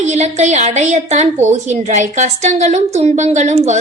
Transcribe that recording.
இலக்கை அடையத்தான் போகின்றாய். கஷ்டங்களும் துன்பங்களும்.